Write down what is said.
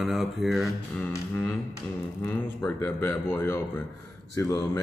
Up here. Let's break that bad boy open. See a little.